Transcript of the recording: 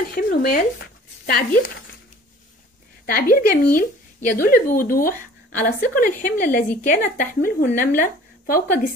الحمل مال، تعبير جميل يدل بوضوح على ثقل الحمل الذي كانت تحمله النملة فوق.